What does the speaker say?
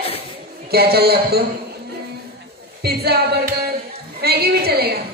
क्या चाहिए आपको? पिज्जा, बर्गर, मैगी भी चलेगा.